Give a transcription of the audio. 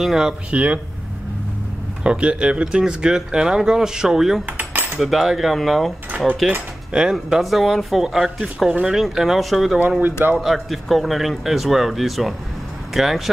Up here. Okay, everything's good, and I'm gonna show you the diagram now. Okay, and that's the one for active cornering, and I'll show you the one without active cornering as well. This one, crankshaft.